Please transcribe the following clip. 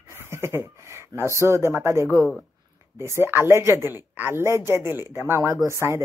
Na so the matter dey go. They say allegedly, the man wan go sign the.